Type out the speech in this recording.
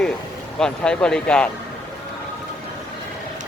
ก่อนใช้บริการ